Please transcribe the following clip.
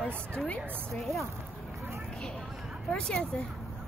Let's do it straight up. Okay. First you have to.